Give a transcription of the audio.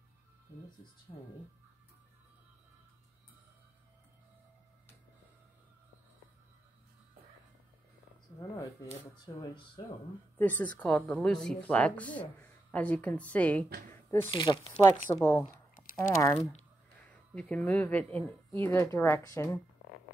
And this is tiny. So then I would be able to, I assume. This is called the Luciflex. As you can see, this is a flexible arm. You can move it in either direction.